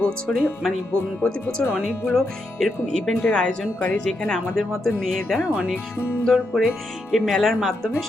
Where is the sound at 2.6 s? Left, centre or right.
Centre.